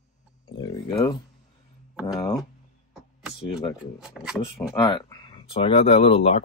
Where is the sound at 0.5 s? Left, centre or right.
Centre.